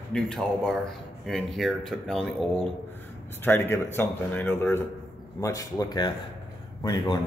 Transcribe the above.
New towel bar in here, took down the old. Just try to give it something. I know there isn't much to look at when you go into